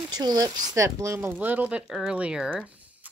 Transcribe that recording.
Tulips that bloom a little bit earlier.